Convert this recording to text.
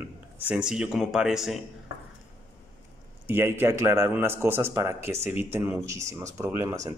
sencillo como parece y hay que aclarar unas cosas para que se eviten muchísimos problemas.